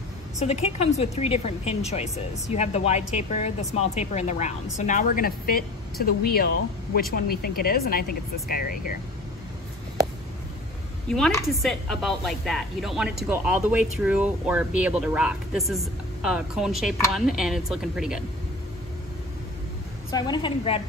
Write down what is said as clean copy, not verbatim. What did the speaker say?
So the kit comes with three different pin choices. You have the wide taper, the small taper, and the round. So now we're gonna fit to the wheel which one we think it is, and I think it's this guy right here. You want it to sit about like that. You don't want it to go all the way through or be able to rock. This is a cone-shaped one, and it's looking pretty good. So I went ahead and grabbed